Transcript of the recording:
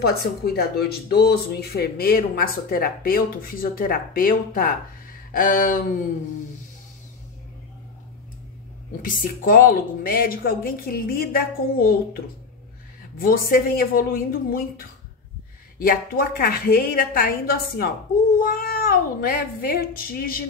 Pode ser um cuidador de idoso, um enfermeiro, um massoterapeuta, um fisioterapeuta, um psicólogo, um médico, alguém que lida com o outro. Você vem evoluindo muito. E a tua carreira tá indo assim, ó, uau, né?